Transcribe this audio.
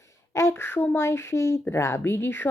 এক সময় সেই দ্রাবিড়ই।